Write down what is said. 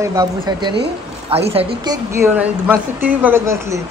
बाबूसाठी आणि आईसाठी केक घेऊन आणि मस्त टीव्ही बघत बसली.